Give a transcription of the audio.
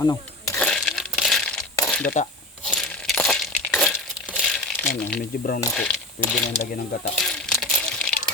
Ano? Gata. Yan oh, medyo brown na po. Pwede na lagyan ng gata.